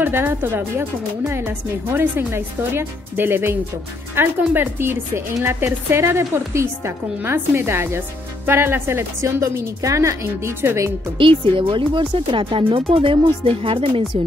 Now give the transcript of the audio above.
Recordada todavía como una de las mejores en la historia del evento, al convertirse en la tercera deportista con más medallas para la selección dominicana en dicho evento. Y si de voleibol se trata, no podemos dejar de mencionar.